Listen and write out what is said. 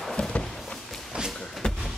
Okay.